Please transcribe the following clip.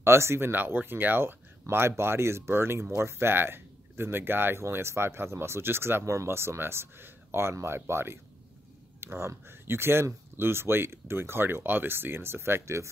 Us even not working out, my body is burning more fat than the guy who only has 5 pounds of muscle, just because I have more muscle mass on my body. You can lose weight doing cardio, obviously, and it's effective.